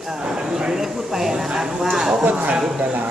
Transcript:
หญิงได้พูดไปนะครับว่า เขาก็ถ่ายรูปดารา